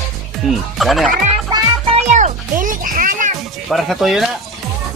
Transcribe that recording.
Gani. Para sa tuyo, dili halang. Para sa tuyo na.